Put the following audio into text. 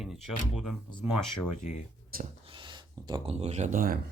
Зараз будемо змащувати її. Отак він виглядає.